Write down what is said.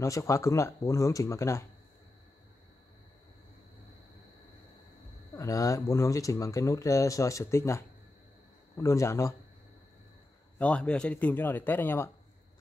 Nó sẽ khóa cứng lại, bốn hướng chỉnh bằng cái này. Đấy, bốn hướng sẽ chỉnh bằng cái nút joystick này. Cũng đơn giản thôi. Rồi, bây giờ sẽ đi tìm chỗ nào để test anh em ạ.